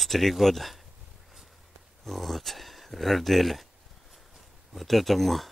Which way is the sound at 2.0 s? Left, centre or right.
Centre.